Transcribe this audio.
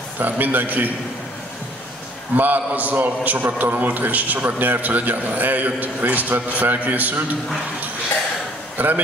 Tehát mindenki már azzal sokat tanult és sokat nyert, hogy egyáltalán eljött, részt vett, felkészült.